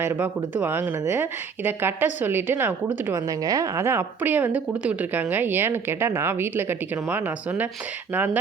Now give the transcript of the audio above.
1000 ரூபாய் கொடுத்து வாங்கினது. இதை கட்ட சொல்லிவிட்டு நான் கொடுத்துட்டு வந்தேங்க. அதை அப்படியே வந்து கொடுத்து விட்டுருக்காங்க. ஏன்னு கேட்டால் நான் வீட்டில் கட்டிக்கணுமா? நான் சொன்னேன், நான் தான்.